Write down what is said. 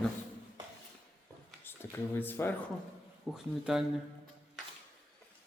Ось такий вид зверху, кухня, вітальня.